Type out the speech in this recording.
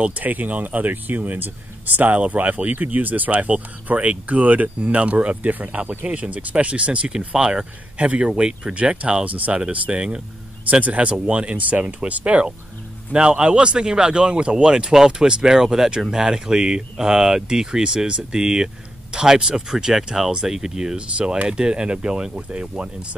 Taking on other humans style of rifle. You could use this rifle for a good number of different applications, especially since you can fire heavier weight projectiles inside of this thing, since it has a 1 in 7 twist barrel. Now, I was thinking about going with a 1 in 12 twist barrel, but that dramatically decreases the types of projectiles that you could use. So I did end up going with a 1 in 7.